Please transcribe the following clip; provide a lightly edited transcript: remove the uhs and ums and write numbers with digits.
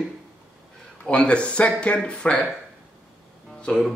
On the second fret, so it'll